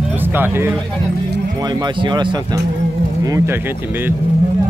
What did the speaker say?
Dos carreiros com a imagem Senhora Santana. Muita gente mesmo.